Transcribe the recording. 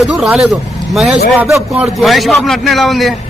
రాలేదు. మహేష్ బాబే ఒప్పుకున్నాడు. మహేష్ బాబు నటన ఎలా ఉంది?